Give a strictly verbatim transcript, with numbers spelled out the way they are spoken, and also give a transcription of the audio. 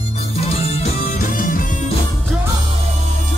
(no speech)